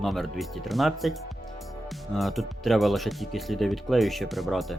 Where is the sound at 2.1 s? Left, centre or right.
Centre.